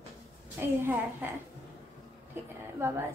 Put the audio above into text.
এই হ্যাঁ হ্যাঁ ঠিক, বাবা।